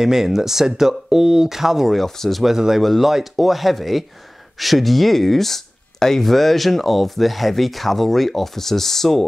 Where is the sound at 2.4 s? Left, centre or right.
Centre.